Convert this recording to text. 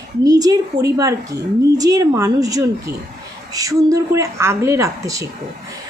নিজের পরিবারকে, নিজের মানুষজনকে সুন্দর করে আগলে রাখতে শেখো।